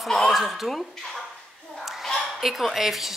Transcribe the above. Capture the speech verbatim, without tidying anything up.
Van alles nog doen. Ik wil eventjes